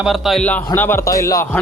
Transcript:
ಬರ್ತಾ ಇಲ್ಲ, ಹಣ ಬರ್ತಾ ಇಲ್ಲ, ಹಣ.